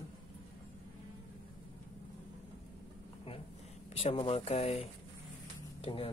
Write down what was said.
Bisa memakai dengan.